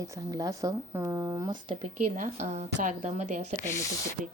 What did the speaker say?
चांगलं असं मस्तपैकी ना कागदामध्ये असं टोमॅटोचं पीठ.